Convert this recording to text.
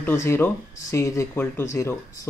To 0, c is equal to 0. So